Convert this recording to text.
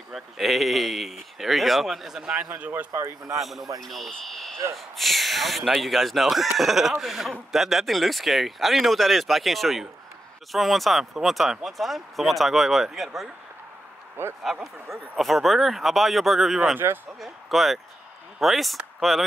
Hey, there you go. This one is a 900 horsepower Evo 9, but nobody knows. Now you guys know. Now they know. That thing looks scary. I don't even know what that is, but I can't show you. Just run one time. One time. One time? The one time. Go ahead. Go ahead. You got a burger? What? I run for the burger. Oh, for a burger? I'll buy you a burger if you run. Jess. Okay. Go ahead. Race? Go ahead. Let me.